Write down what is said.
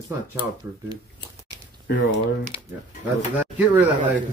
It's not childproof, dude. You're all right. Yeah. That's that. Get rid of that lighter.